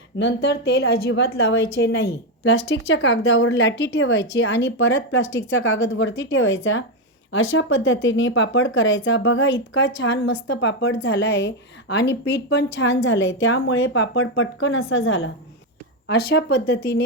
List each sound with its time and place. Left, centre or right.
0.4 s a woman's voice: left
16.0 s speech: left